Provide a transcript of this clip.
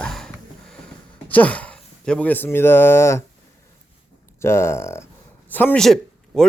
자, 재보겠습니다. 자, 30.